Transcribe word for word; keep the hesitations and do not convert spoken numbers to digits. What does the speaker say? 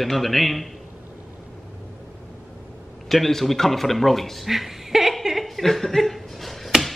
Another name. Jenny Lisa, we coming for them roadies.